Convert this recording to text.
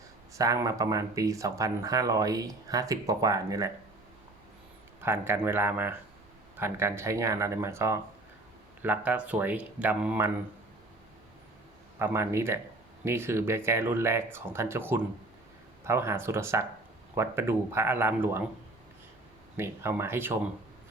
สร้างมาประมาณปี 2550 กว่าๆนี่แหละ ผ่านการเวลามา ผ่านการใช้งานอะไรมาก็ ลักก็สวยดำมัน ประมาณนี้แหละ นี่คือเบี้ยแก้รุ่นแรกของท่านเจ้าคุณ พระมหาสุรศักดิ์วัดประดู่พระอารามหลวง นี่เอามาให้ชม